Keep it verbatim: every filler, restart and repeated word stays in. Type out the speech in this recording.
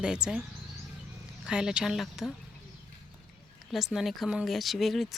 द्यायचं आहे, खायला छान लागतं. लसणाने खमंग अशी वेगळीच.